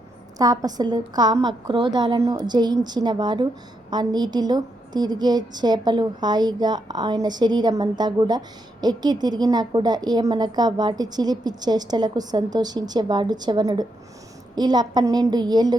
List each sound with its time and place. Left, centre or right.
0.3 s a woman's voice: centre